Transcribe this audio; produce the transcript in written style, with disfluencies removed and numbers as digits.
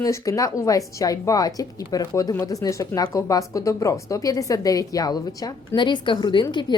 Знижки на увесь чай Батік і переходимо до знижок на ковбаску Добро 159 яловича, нарізка грудинки.